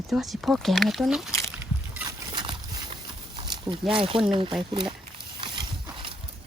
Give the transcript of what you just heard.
ตัวสิพ่อแกงแล้วตัวเนาะ พูดย่ายคนหนึ่งไปพุ่นละ